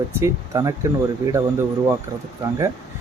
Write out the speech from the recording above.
வச்சு தனக்குன்னு ஒரு வீடை வந்து உருவாக்குறதுக்கு தாங்க.